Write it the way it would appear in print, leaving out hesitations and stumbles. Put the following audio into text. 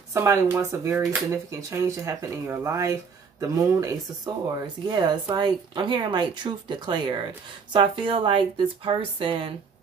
Somebody wants a very significant change to happen in your life. The Moon, Ace of Swords. Yeah, it's like I'm hearing like truth declared. So I feel like this person